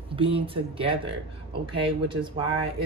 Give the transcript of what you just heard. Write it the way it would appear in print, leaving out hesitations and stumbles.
Being together, okay? Which is why